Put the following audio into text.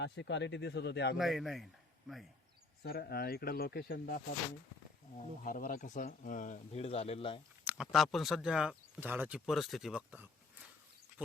अशी क्वालिटी दिसत होती अगोदर? नाही नाही नाही. सर, इकडे लोकेशन दाखवा तुम्ही. हरभरा कसा भीड झालेला आहे. आता आपण सध्या झाडाची परिस्थिती बघता.